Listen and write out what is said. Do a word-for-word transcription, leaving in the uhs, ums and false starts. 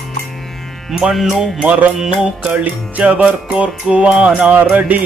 മണ്ണു മറന്നു കളിച്ചവർക്കോർക്കുവാനാറടി.